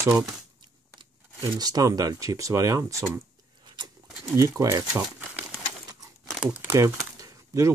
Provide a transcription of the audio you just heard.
En standardchipsvariant som gick att äta. Och det